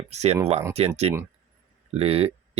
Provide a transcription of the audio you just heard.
เซียนหวังเทียนจิน หรือ